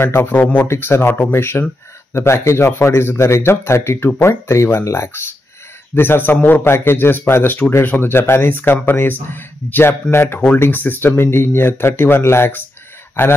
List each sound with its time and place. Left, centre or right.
0.0 s speech: left